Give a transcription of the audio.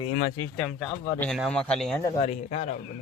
એમાં સિસ્ટમ ચાપ વાળી છે ને આમાં ખાલી હેન્ડલ વાળી છે. કાર.